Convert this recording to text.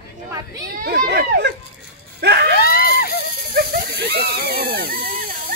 Mati.